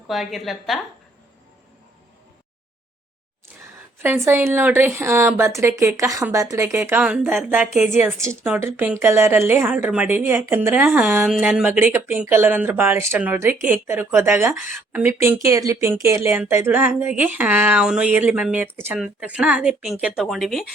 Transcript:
ಆಗಿರ್ಲತ್ತ. Friends, ಇಲ್ಲಿ ನೋಡ್ರಿ, birthday cake ಒಂದು ಅರ್ಧ ಕೆಜಿ ಅಷ್ಟಿತ್ತು ನೋಡ್ರಿ. ಪಿಂಕ್ ಕಲರಲ್ಲಿ ಆರ್ಡ್ರ್ ಮಾಡೀವಿ. ಯಾಕಂದ್ರೆ ನನ್ನ ಮಗಳಿಗೆ ಪಿಂಕ್ ಕಲರ್ ಅಂದ್ರೆ ಭಾಳ ಇಷ್ಟ ನೋಡ್ರಿ. ಕೇಕ್ ತರಕ್ಕೆ ಹೋದಾಗ ಮಮ್ಮಿ ಪಿಂಕೇ ಇರಲಿ, ಪಿಂಕೇ ಇರಲಿ ಅಂತ ಇದ್ಳು. ಹಾಗಾಗಿ ಅವನು ಇರಲಿ ಮಮ್ಮಿ ಅದಕ್ಕೆ ಚಂದ ತಕ್ಷಣ ಅದೇ ಪಿಂಕೆ ತೊಗೊಂಡಿವಿ.